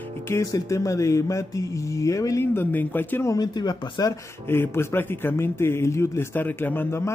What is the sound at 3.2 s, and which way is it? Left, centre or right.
Speech, left.